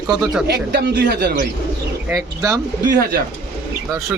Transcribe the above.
কত চাচ্ছেন? একদম 2000 ভাই। একদম 2000। দর্শক।